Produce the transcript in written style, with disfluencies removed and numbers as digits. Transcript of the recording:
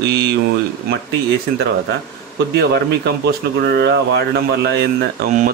ఈ మట్టి వేసిన తర్వాత కొద్దిగా వర్మీ కంపోస్ట్ను కూడా వాడడం వల్ల.